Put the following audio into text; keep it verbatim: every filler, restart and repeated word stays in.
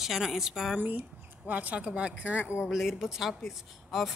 Channel Inspire Me, where I talk about current or relatable topics, all.